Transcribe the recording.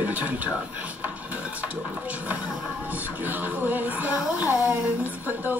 The tank top. That's double check. With slow hands, put the